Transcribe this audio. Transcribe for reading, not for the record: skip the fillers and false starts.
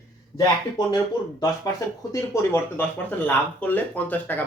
যে একটি পণ্যের উপর 10% ক্ষতির পরিবর্তে 10% লাভ করলে 50 টাকা।